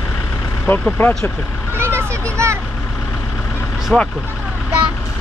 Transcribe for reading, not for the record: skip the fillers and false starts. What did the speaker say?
Koliko plaćate? 30 dinara. Svako? Da.